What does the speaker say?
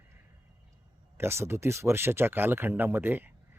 त्या 37 वर्षाच्या कालखंडामध्ये.